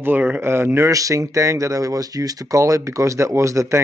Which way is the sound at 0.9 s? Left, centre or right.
Right.